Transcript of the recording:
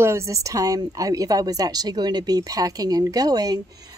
This time, if I was actually going to be packing and going.